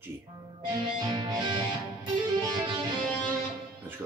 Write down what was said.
G. It's got